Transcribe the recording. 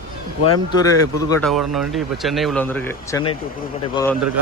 கோயம்புத்தூர் புதுக்கோட்டை ஓடன வண்டி இப்போ சென்னை உள்ள வந்திருக்கு. சென்னை டு புதுக்கோட்டை போக வந்திருக்கு.